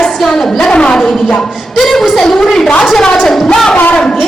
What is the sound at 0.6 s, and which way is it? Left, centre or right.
Speech, left.